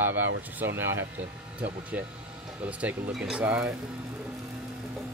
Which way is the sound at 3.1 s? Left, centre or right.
Centre.